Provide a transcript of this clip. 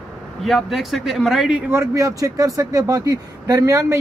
ये आप देख सकते हैं, एम्ब्रॉयडरी वर्क भी आप चेक कर सकते हैं। बाकी दरमियान में।